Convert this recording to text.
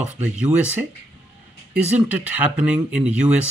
Of the USA? Isn't it happening in US?